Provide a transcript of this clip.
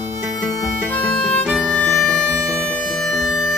(no speech)